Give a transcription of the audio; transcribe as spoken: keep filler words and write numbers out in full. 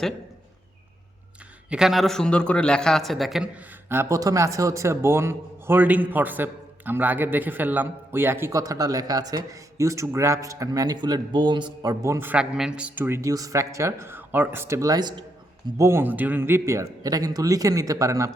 এখানে আরও সুন্দর করে লেখা আছে দেখেন, প্রথমে আছে হচ্ছে বোন হোল্ডিং ফরসেপ, আমরা আগে দেখে ফেললাম, ওই একই কথাটা লেখা আছে, use to grasp and manipulate bones or bone fragments to reduce fracture or stabilized bones during repair. এটা কিন্তু লিখে নিতে পারেন।